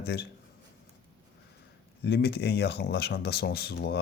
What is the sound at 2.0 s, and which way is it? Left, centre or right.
Speech, left.